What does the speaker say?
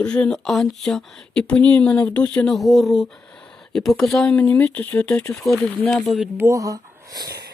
Дружину Агнця, і поніс мене в дусі на гору, і показав мені місто святе, що сходить з неба від Бога.